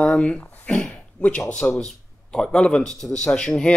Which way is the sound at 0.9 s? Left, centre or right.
Centre.